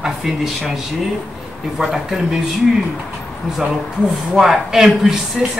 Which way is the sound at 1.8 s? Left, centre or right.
Centre.